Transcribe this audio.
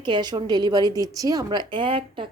Cash on delivery দিচ্ছি আমরা 1 টাকা।